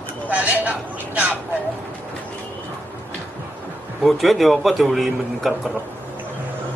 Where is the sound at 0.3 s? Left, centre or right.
Right.